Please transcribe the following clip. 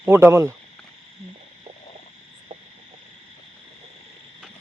मोठा म्हणलं.